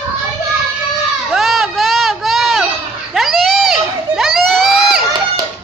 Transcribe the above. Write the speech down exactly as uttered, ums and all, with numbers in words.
Go, go, go! Dali! Dali!